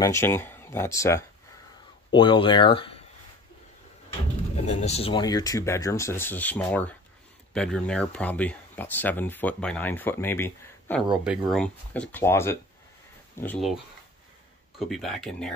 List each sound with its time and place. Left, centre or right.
0.0 s speech: centre
4.6 s speech: left; by 13.7 s centre
14.8 s speech: centre